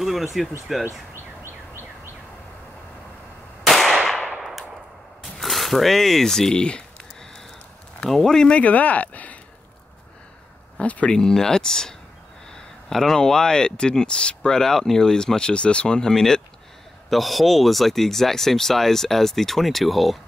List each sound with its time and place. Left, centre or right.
0.0 s speech: centre
1.1 s a sound: right
3.6 s firecracker: centre
4.3 s clang: centre
5.2 s speech: centre
8.1 s speech: centre
8.5 s speech: left
10.8 s speech: left
11.1 s speech: centre